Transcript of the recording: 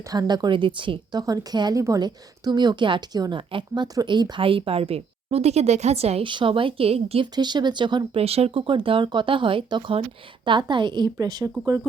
ঠান্ডা করে দিচ্ছি। তখন খেয়ালি বলে, তুমি ওকে আটকেও না, একমাত্র এই ভাই পারবে। অন্যদিকে দেখা যায় সবাইকে গিফট হিসেবে যখন প্রেশার কুকার দেওয়ার কথা হয় তখন তাতাই এই প্রেশার কুকারগুলো।